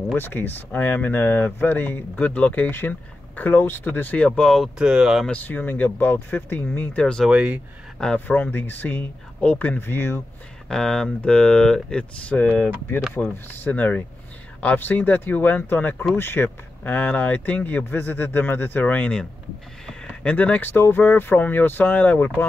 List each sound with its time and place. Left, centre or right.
0.1 s speech: left
4.4 s speech: centre
4.7 s speech: centre
5.4 s speech: left
7.0 s speech: centre
7.2 s speech: centre
8.3 s speech: left
9.8 s speech: left
10.7 s speech: centre; by 22.5 s left